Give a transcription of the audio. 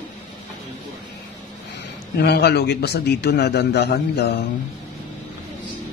Yung mga kalugit, basta dito na, dandahan lang.